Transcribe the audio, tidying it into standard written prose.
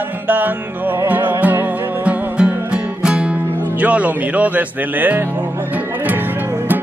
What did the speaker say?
Andando, yo lo miro desde lejos.